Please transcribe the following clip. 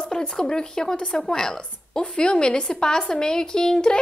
Para descobrir o que aconteceu com elas. O filme, ele se passa meio que em 3